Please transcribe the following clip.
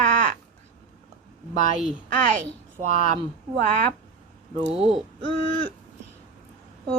ใบ ไอ ความ วับ รู้ อือ